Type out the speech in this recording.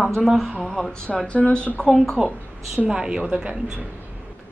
真的好好吃啊，真的是空口吃奶油的感觉。